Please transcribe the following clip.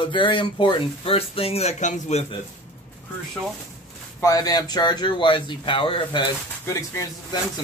Very important, first thing that comes with it. Crucial, 5 amp charger, Wisely Power. I've had good experiences with them.